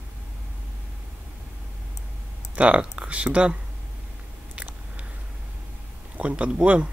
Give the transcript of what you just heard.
Так, сюда. Конь под боем.